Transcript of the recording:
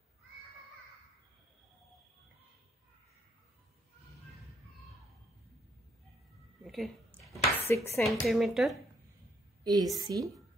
Okay, 6 centimeter AC.